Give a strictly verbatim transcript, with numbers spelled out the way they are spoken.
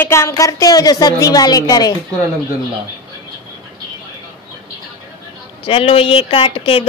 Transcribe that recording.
काम करते हो जो सब्जी वाले करे। शुक्र अल्हम्दुलिल्लाह। चलो ये काट के।